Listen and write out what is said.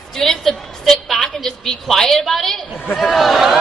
Students to sit back and just be quiet about it?